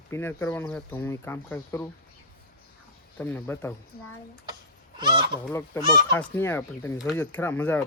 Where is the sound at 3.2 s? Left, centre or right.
Centre.